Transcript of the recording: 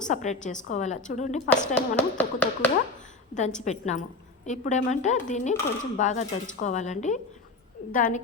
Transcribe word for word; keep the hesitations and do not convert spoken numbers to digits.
Separate చేసుకోవాలి. చూడండి, first time మనం తొక్కు తొక్కుగా దంచి పెట్టినాము. ఇప్పుడేమంటే దీన్ని కొంచెం బాగా దంచుకోవాలండి. దానికి.